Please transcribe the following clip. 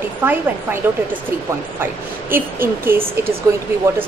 5 and find out it is 3.5. If in case it is going to be water.